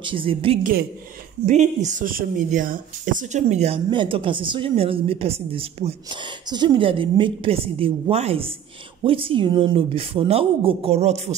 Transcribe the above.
She's a big girl. Being in social media, me I talk am say social media no dey make person dey spoil. Social media dey make person dey wise. Wetin you no know before, na who go corrupt for.